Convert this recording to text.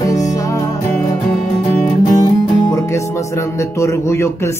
Porque es más grande tu orgullo que el